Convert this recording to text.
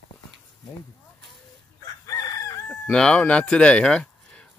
Maybe. No, not today, huh?